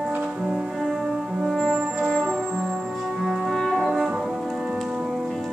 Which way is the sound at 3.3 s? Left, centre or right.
Centre.